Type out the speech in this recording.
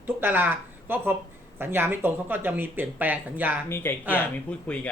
ทุกดาราก็พอสัญญาไม่ตรงเขาก็จะมีเปลี่ยนแปลงสัญญา มีไก่เกลี่ยมีพูดคุยกัน